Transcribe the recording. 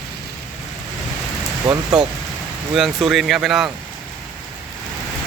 ฝนตกเมืองสุรินทร์ครับพี่น้อง